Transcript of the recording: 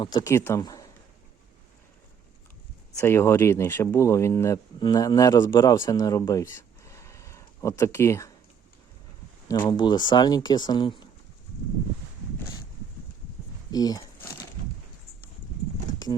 Отакі там. Це його рідний ще було, він не розбирався, не робився. Отакі в нього були сальники. І такі.